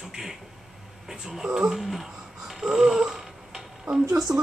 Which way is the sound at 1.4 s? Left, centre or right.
Right.